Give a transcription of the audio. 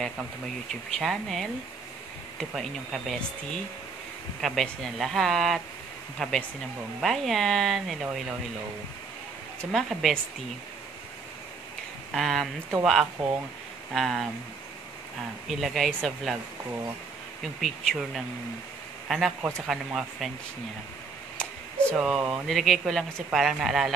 Welcome to my YouTube channel. Ito po ang inyong kabesti. Ang kabesti ng lahat. Ang kabesti ng buong bayan. Hello, hello, hello. So mga kabesti, natuwa akong ilagay sa vlog ko yung picture ng anak ko sa ng mga friends niya. So, nilagay ko lang kasi parang naalala